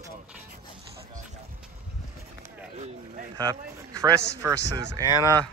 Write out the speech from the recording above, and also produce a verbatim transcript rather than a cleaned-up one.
Chris versus Anna.